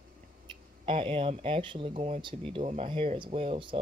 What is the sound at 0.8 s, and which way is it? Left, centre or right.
Speech, right.